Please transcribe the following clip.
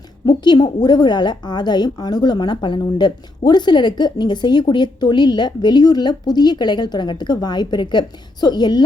முக்கியமாக உறவுகளால் ஆதாயம், அனுகூலமான பலன் உண்டு. ஒரு சிலருக்கு நீங்கள் செய்யக்கூடிய தொழிலில் வெளியூரில் புதிய கிளைகள் தொடங்கிறதுக்கு வாய்ப்பு இருக்குது. ஸோ எல்லா